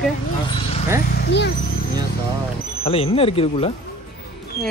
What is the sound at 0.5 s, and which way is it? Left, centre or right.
Vehicle, centre.